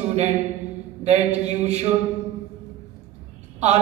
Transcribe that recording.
Student that you should.